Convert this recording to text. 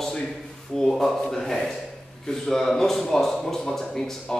For up for the head, because most of our techniques are.